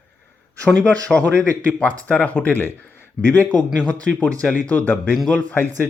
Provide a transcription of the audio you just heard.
শনিবার শহরের একটি পাঁচতারা হোটেলে বিবেক অগ্নিহোত্রী পরিচালিত দ্য বেঙ্গল ফাইলসের।